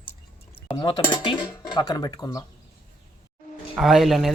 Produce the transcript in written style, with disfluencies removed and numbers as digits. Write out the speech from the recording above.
మూత పెట్టి పక్కన పెట్టుకుందాం. ఆయిల్ అనేది.